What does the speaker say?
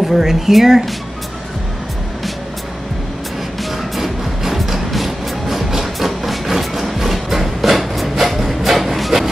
Over in here.